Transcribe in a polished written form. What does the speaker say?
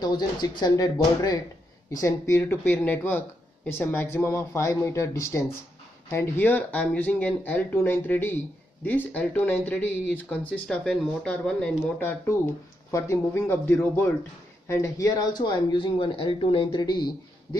1600 baud rate. It's a peer-to-peer network. It's a maximum of 5 meter distance. And here I am using an L293D. This L293D is consist of a motor 1 and motor 2 for the moving of the robot. And here also I am using one L293D.